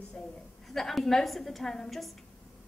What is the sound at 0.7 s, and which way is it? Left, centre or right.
A woman's voice, centre.